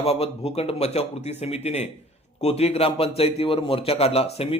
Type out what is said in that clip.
याबाबत भूखंड बचाव कृती समितीने कोथळी ग्रामपंचायतीवर मोर्चा काढला. समिती.